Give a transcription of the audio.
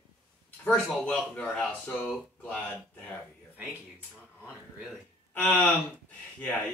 First of all, welcome to our house. So glad to have you here. Thank you. It's my honor, really. Yeah.